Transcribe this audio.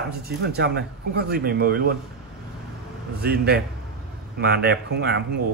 99% này, không khác gì máy mới luôn. Zin đẹp mà đẹp không ám không ố.